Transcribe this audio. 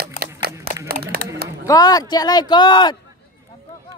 Kot, cek lai, Kot.